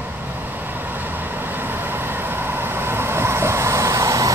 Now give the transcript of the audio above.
(no speech)